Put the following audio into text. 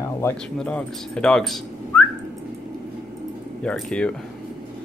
Now likes from the dogs. Hey dogs. You are cute.